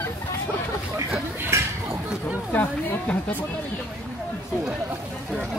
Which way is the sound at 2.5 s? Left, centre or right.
Left.